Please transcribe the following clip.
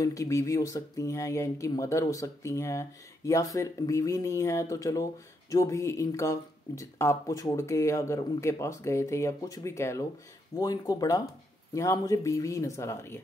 इनकी बीवी हो सकती हैं या इनकी मदर हो सकती हैं, या फिर बीवी नहीं है तो चलो जो भी इनका आपको छोड़ के अगर उनके पास गए थे या कुछ भी कह लो, वो इनको बड़ा, यहाँ मुझे बीवी ही नज़र आ रही है।